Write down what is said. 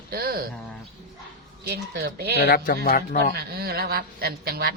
เด้อ ครับ เก่งเติบเด้ ระดับจังหวัดเนาะ เออระดับจังหวัด